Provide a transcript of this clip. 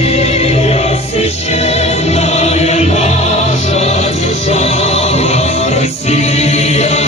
Священная наша держава, Россия.